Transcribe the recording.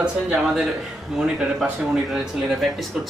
আছেন যে আমাদের মনিটরের পাশে মনিটরে ছেলেরা প্র্যাকটিস করছে।